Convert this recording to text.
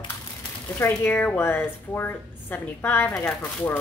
This right here was $4.75, and I got it for